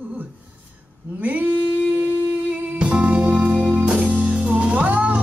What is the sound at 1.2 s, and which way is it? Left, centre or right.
Music, right.